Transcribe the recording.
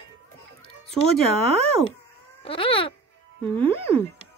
सो जाओ।